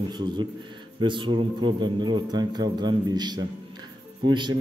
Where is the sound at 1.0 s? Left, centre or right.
Centre.